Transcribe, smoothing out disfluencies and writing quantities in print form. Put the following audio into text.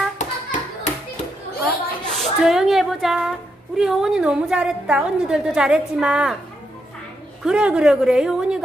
조용히 해보자. 우리 효원이 너무 잘했다. 언니들도 잘했지만. 그래. 효원이가.